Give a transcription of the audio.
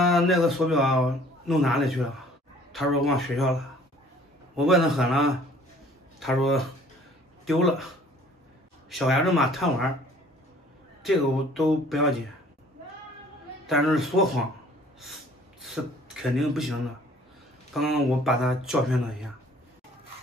那个手表弄哪里去了？他说往学校了。我问他狠了，他说丢了。小孩子嘛贪玩，这个我都不要紧，但是说谎是肯定不行的。刚刚我把他教训了一下。